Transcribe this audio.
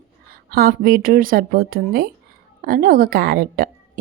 Half beetroot సరిపోతుంది. And ఒక carrot.